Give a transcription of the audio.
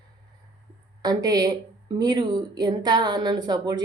అంటే మీరు ఎంత నన్ను సపోర్ట్.